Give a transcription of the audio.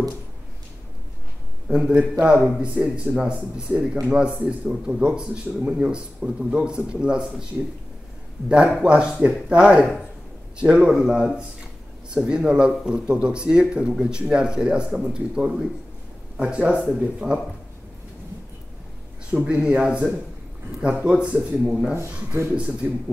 Îndreptarul bisericii noastre. Biserica noastră este ortodoxă și rămâne ortodoxă până la sfârșit, dar cu așteptarea celorlalți să vină la ortodoxie, că rugăciunea arhierească a Mântuitorului, aceasta de fapt subliniază ca toți să fim una și trebuie să fim.